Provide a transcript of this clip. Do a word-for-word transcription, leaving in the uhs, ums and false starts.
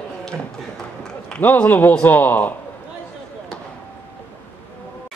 なんだその暴走。